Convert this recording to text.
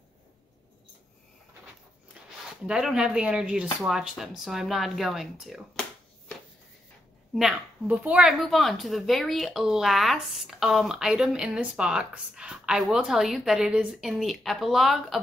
And I don't have the energy to swatch them, so I'm not going to. Now, before I move on to the very last item in this box, I will tell you that it is in the epilogue of